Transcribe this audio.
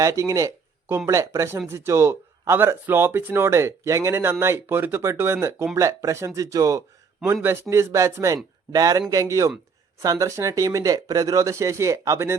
ബാറ്റിങ്ങിനെ കുംബ്ലെ പ്രശംസിച്ചു. അവർ സ്ലോ പിച്ചിനോട് എങ്ങനെ നന്നായി പൊരുത്തപ്പെട്ടുവെന്ന് കുംബ്ലെ പ്രശംസിച്ചു. മുൻ west Indies batsman Darren കെങ്കിയും സന്ദർശന ടീമിന്റെ പ്രതിരോധ ശേഷിയെ.